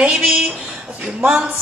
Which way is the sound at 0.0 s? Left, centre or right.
Centre.